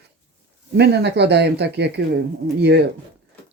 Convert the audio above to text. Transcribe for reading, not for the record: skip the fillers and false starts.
Ми не накладаємо так, як є.